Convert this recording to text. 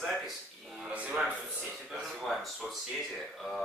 Запись и развиваем соцсети тоже. Развиваем соцсети.